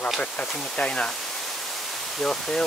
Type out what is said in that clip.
私たちみたいな妖精。